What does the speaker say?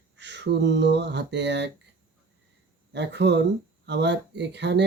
0 হাতে 1। এখন আবার এখানে।